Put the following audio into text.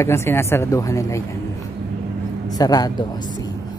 Talagang sinasaraduhan nila yan. Sarado as in.